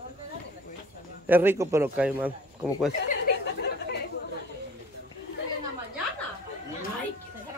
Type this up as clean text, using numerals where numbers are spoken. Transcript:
Es rico, pero cae mal. ¿Cómo cuesta? En la mañana. Ay,